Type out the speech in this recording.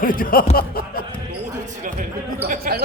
너도 지랄.